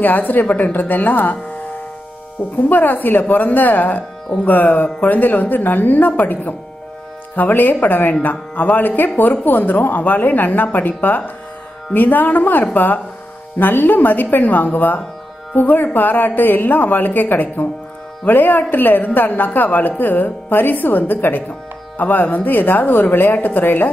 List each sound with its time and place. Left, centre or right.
0.0 s speech: left
2.5 s speech: left